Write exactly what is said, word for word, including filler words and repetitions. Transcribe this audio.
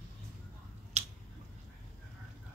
(no speech)